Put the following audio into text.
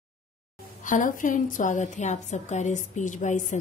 Hello friends, स्वागत है आप सबका रेसिपीज बाय।